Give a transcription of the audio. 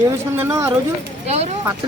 ఏం వేసుకుని తిన్నావు ఆ రోజు? ఎవరు? పచ్చడి.